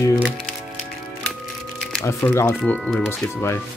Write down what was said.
I forgot who it was gifted by.